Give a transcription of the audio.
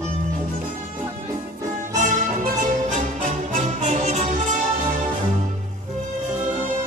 (no speech)